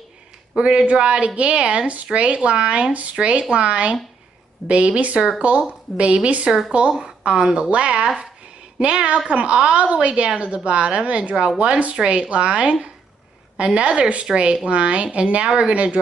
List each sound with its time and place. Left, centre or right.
0.6 s a woman's voice: right